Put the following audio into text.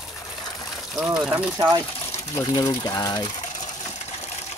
Tắm nước sôi. Bưng vô luôn trời.